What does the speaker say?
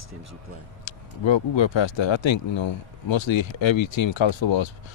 Teams you play. We well past that. I think, mostly every team in college football is